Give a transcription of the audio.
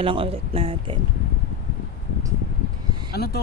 Lang ulit natin. Ano to?